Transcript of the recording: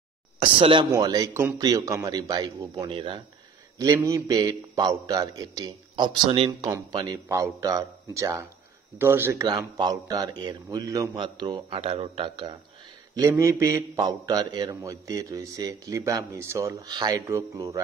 আসসালামু আলাইকুম প্রিয় কামারি ভাই ও বোনেরা, লেমিবেট পাউডার এটি অপসনিন কোম্পানির পাউডার, যা 10 গ্রাম পাউডার এর মূল্য মাত্র 18 টাকা। লেমিবেট পাউডার এর মধ্যে রয়েছে লিভামিসল হাইড্রোক্লোরাইড।